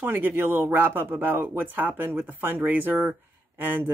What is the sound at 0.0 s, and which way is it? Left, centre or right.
Speech, right.